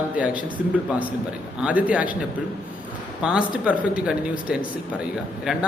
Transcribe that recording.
Action simple പാസ്റ്റിലും പറയുക. ആദ്യത്തെ action എപ്പോഴും past perfect continuous ടെൻസിൽ പറയുക.